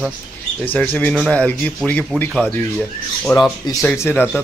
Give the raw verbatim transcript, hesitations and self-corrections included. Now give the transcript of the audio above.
तो इस साइड से भी इन्होंने एल्गी पूरी की पूरी खा दी हुई है और आप इस साइड से रहता।